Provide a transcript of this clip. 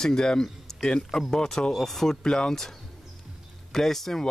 Placing them in a bottle of food plant placed in